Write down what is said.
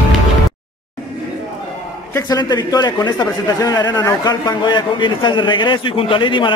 Qué excelente victoria con esta presentación en la Arena Naucalpan, Goya, con bien estás de regreso y junto a Lady.